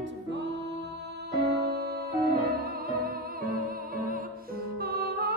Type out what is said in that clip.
War.